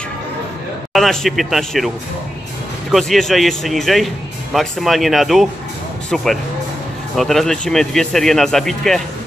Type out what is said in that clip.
12-15 ruchów. Tylko zjeżdżaj jeszcze niżej, maksymalnie na dół. Super. No teraz lecimy dwie serie na zabitkę.